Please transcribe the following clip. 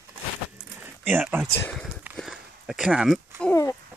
Yeah, right. I can.